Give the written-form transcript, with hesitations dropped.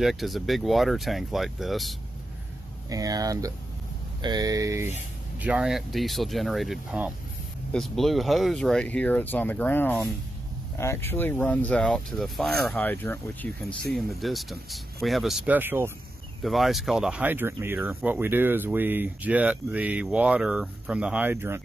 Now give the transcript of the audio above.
Is a big water tank like this and a giant diesel generated pump. This blue hose right here that's on the ground actually runs out to the fire hydrant, which you can see in the distance. We have a special device called a hydrant meter. What we do is we jet the water from the hydrant.